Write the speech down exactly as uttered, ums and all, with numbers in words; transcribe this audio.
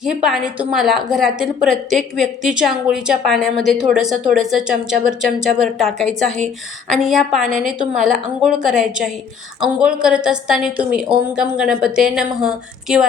हे पाणी तुम्हाला घरातील प्रत्येक व्यक्तीच्या आंघोळीच्या पाण्यामध्ये थोडंसं थोडंसं चमचाभर चमचाभर टाकायचं आहे आणि या पाण्याने तुम्हाला आंघोळ करायची आहे. आंघोळ करत असताना तुम्ही ओम गम गणपते नमः किंवा.